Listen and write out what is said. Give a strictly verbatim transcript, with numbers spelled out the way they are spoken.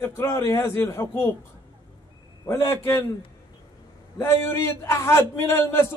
إقرار هذه الحقوق، ولكن لا يريد أحد من المسؤولين.